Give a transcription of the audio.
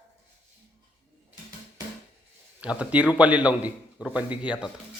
आता ती रुपाली लावून दे, रुपाली ती घे हातात.